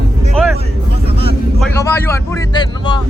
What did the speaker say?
โอ้ย คนเขาว่าอยู่อันผู้ที่เต้นนะบ่